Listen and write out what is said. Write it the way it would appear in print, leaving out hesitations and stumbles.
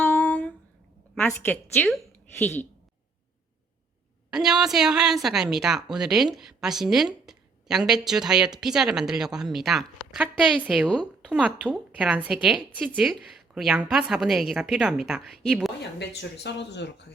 맛있겠쥬? 히히. 안녕하세요. 하얀사과입니다. 오늘은 맛있는 양배추 다이어트 피자를 만들려고 합니다. 칵테일 새우, 토마토, 계란 3개, 치즈, 그리고 양파 4분의 1개가 필요합니다. 이 양배추를 썰어주도록 하겠습니다.